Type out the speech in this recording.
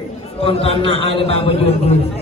Kontaan naa Ale Baba Dior Ndour.